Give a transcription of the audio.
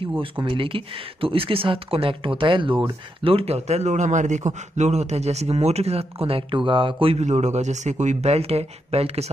वो इसको मिलेगी। तो इसके साथ कनेक्ट होता है लोड। लोड क्या होता है? लोड हमारे देखो लोड होता है जैसे कि मोटर के साथ कनेक्ट होगा, कोई भी लोड होगा, जैसे कोई बेल्ट है, बेल्ट के साथ।